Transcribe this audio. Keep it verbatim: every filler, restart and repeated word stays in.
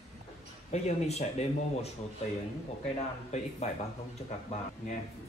Bây giờ mình sẽ demo một số tiếng của cây đàn pê ích bảy ba không cho các bạn nghe.